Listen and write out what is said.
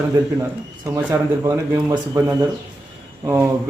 తెలిపినారు. సమాచారం తెలుపగానే మేము మా సిబ్బంది అందరూ.